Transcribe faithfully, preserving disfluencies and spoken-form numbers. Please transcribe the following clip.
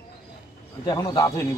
এটা এখনো দাঁত হয়নি।